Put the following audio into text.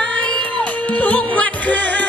ทุกวันคื